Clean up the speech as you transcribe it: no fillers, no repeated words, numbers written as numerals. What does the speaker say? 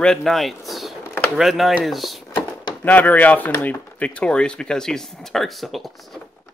Red Knights. The Red Knight is not very often victorious because he's Dark Souls.